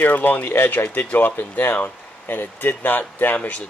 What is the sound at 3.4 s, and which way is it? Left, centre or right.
Speech, left.